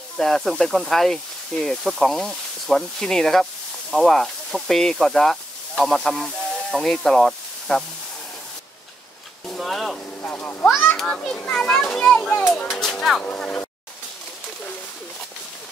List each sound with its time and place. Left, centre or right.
0.2 s speech: centre
9.5 s speech: centre
10.2 s speech: left
11.0 s a child's voice: centre
11.3 s a child's voice: centre
13.2 s a child's voice: centre